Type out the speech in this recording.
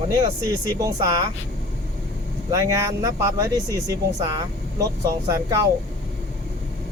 วันนี้ก็ 40 องศา รายงานหน้าปัดไว้ที่ 40 องศา รถ 290,000